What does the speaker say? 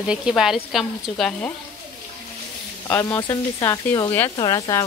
देखिए बारिश कम हो चुका है और मौसम भी साफ़ ही हो गया, थोड़ा सा।